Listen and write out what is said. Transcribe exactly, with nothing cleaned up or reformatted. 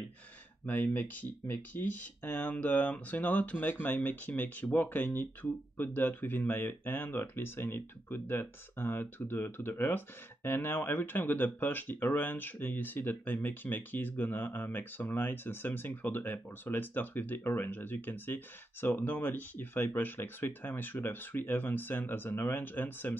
My Makey Makey. And um, so in order to make my Makey Makey work, I need to put that within my hand, or at least I need to put that uh, to the to the earth. And now every time I'm gonna push the orange, you see that my Makey Makey is gonna uh, make some lights, and same thing for the apple. So let's start with the orange, as you can see. So normally if I brush like three times, I should have three even sand as an orange, and same